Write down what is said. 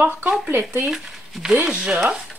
Compléter déjà.